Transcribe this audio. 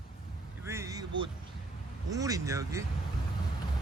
왜 이게 뭐 우물이 있냐 여기?